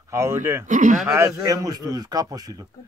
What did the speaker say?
Ha öyle. Hayat emuş duyuz, kapısıydı.